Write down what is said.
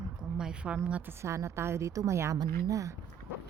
Kung may farm nga sana tayo dito, mayaman na.